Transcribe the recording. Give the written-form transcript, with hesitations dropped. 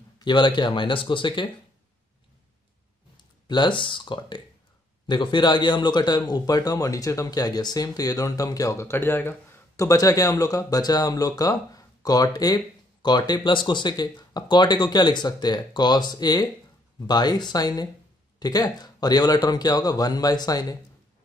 ये वाला क्या है, minus cosec A plus cot A। देखो फिर आ गया हम लोग का टर्म, ऊपर टर्म और नीचे टर्म क्या आ गया सेम, तो ये दोनों टर्म क्या होगा, कट जाएगा। तो बचा क्या हम लोग का, बचा हम लोग का cot A plus cosec A। अब कॉट ए को क्या लिख सकते हैं, cos A by sine A, ठीक है। और ये वाला टर्म क्या होगा, 1 by sine A.